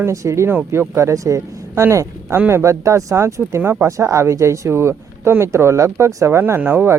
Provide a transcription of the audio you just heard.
સીડીનો ઉપયોગ કરે છે અને અમે બધા સાંજ સુધીમાં પાછા આવી જઈશું. તો મિત્રો, લગભગ સવારના 9 વાગે.